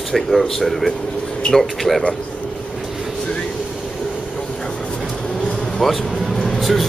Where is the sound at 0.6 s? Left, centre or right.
Centre.